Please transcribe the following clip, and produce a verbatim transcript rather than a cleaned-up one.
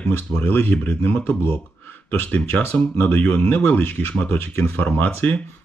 Ми створили гібридний мотоблок. Тож тим часом надаю невеличкий шматочок інформації.